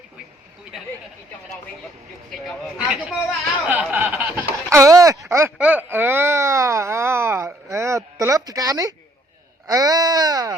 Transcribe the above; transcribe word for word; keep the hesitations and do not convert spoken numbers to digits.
เออเออเออเออเออเออตะเลิบจัดการนี่ เออ